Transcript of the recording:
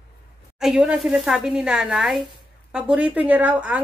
Ayun ang sinasabi ni Nanay. Paborito niya raw ang